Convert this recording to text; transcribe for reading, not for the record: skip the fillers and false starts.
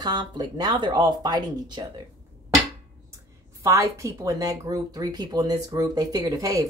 Conflict. Now they're all fighting each other. 5 people in that group, 3 people in this group. They figured if, hey, if